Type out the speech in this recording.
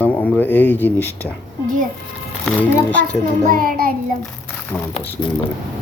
আমরা এই জিনিসটা, এই জিনিসটা দিলাম। হ্যাঁ, 5 নম্বর।